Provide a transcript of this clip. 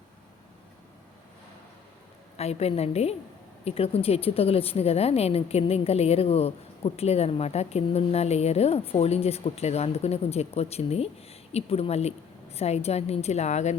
అయిపోయిందండి. ఇక్కడ కొంచెం హెచ్చు తగులు వచ్చింది కదా, నేను కింద ఇంకా లేయర్ కుట్టలేదనమాట. కింద ఉన్న లేయర్ ఫోల్డింగ్ చేసి కుట్టలేదు, అందుకనే కొంచెం ఎక్కువ వచ్చింది. ఇప్పుడు మళ్ళీ సైడ్ జాయింట్ నుంచి లాగా.